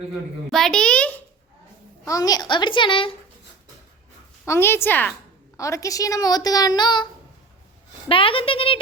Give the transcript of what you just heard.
ബടി ഒങ്ങി എവിടെച്ചാണ്? ഒങ്ങിയച്ചാ ഉറക്ക ക്ഷീണം മുഖത്ത് കാണണോ? ബാഗ് എന്തെങ്ങനെ?